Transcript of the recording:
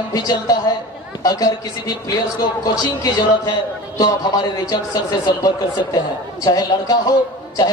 भी चलता है। अगर किसी भी प्लेयर्स को कोचिंग की जरूरत है तो आप हमारे रिचर्ड सर से संपर्क कर सकते हैं, चाहे लड़का हो चाहे।